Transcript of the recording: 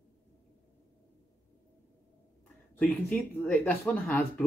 So you can see that this one has